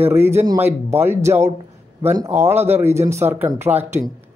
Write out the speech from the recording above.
A region might bulge out when all other regions are contracting.